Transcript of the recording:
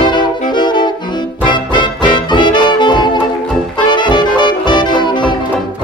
(no speech)